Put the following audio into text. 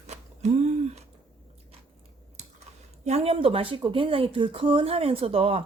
양념도 맛있고 굉장히 들큰하면서도.